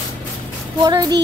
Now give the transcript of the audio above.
What are these?